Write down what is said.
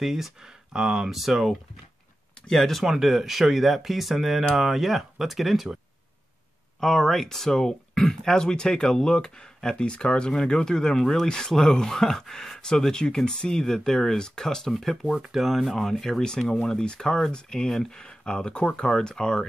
these. So yeah, I just wanted to show you that piece, and then yeah, let's get into it. All right, so as we take a look at these cards, I'm going to go through them really slow so that you can see that there is custom pip work done on every single one of these cards, and the court cards are